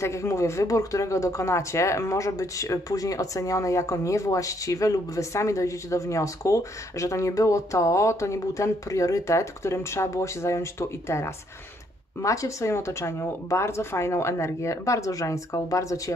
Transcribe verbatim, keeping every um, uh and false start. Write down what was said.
Tak jak mówię, wybór, którego dokonacie, może być później oceniony jako niewłaściwy lub wy sami dojdziecie do wniosku, że to nie było to, to nie był ten priorytet, którym trzeba było się zająć tu i teraz. Macie w swoim otoczeniu bardzo fajną energię, bardzo żeńską, bardzo ciepłą.